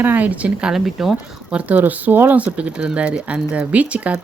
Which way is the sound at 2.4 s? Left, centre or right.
Right.